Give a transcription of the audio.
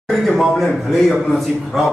के मामले में भले ही अपना नसीब खराब।